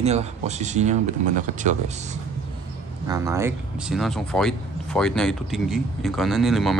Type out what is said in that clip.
Inilah posisinya benar-benar kecil guys. Nah, naik di sini langsung void. Voidnya itu tinggi, ini karena ini 5